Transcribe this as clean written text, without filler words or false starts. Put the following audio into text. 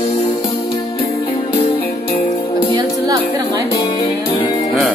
Ka hmel chu lak kher a ngai hle.